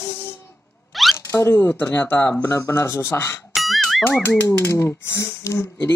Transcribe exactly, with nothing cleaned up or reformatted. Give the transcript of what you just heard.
Aduh, ternyata benar-benar susah. Aduh. Jadi